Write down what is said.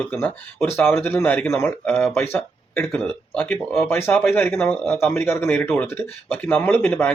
കൊടുക്കുന്ന ഒരു സ്ഥാപനത്തിൽ നിന്നായിരിക്കും നമ്മൾ പൈസ എടുക്കുന്നത്. ബാക്കി പൈസ, ആ പൈസ ആയിരിക്കും നമ്മൾ കമ്പനിക്കാർക്ക് നേരിട്ട് കൊടുത്തിട്ട് ബാക്കി നമ്മൾ പിന്നെ ബാങ്ക്.